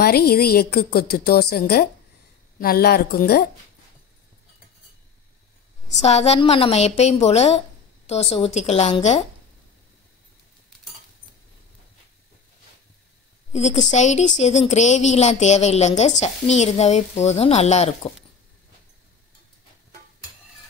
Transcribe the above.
மாதிரி இது எக்கு கொத்து தோசைங்க, நல்லா இருக்குங்க. சாதாரணமாக நம்ம எப்பயும் போல் தோசை ஊற்றிக்கலாங்க. இதுக்கு சைடிஷ் எதுவும் கிரேவிலாம் தேவையில்லைங்க, சட்னி இருந்தாவே போதும், நல்லாயிருக்கும்.